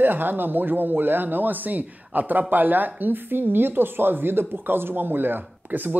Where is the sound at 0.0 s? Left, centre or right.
Right.